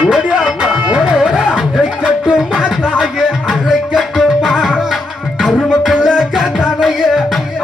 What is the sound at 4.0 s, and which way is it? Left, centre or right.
Music, centre.